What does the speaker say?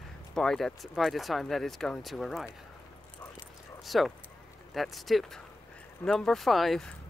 by the time that it's going to arrive. So that's tip number 5.